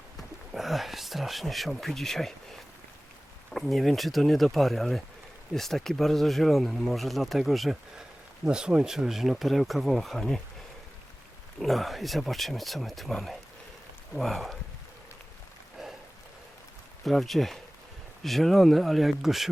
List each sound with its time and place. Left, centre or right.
0.2 s speech: centre
3.5 s speech: centre
11.6 s speech: centre
15.8 s rain: centre
17.0 s speech: centre